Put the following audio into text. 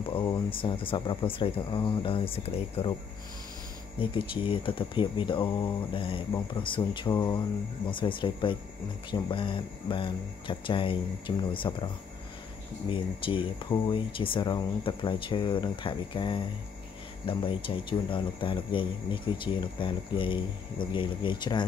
ប្អូនសាធុសប្បុរសប្រុសស្រីទាំងអស់ដោយសេចក្តីគោរពនេះគឺជាទិដ្ឋភាពវីដេអូដែលបងប្រុសសួនឈនបងស្រីស្រីពេជ្រនិងខ្ញុំបាទបានចាត់ចែងជំនួយសប្បុរសមានជាភួយជាសរងទឹកផ្លែឈើនិងថវិកាដើម្បីចែកជូនដល់លោកតាលោកយាយនេះគឺជាលោកតាលោកយាយលោកយាយលោកយាយច្រើន។